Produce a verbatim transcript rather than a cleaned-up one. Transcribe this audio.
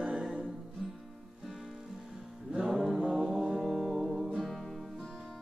No more.